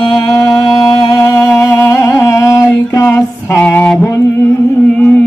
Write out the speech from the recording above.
أولئك أصحاب.